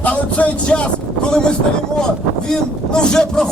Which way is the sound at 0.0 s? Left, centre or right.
Left.